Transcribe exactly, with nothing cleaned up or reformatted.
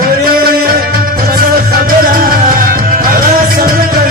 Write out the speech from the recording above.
په څه خبره.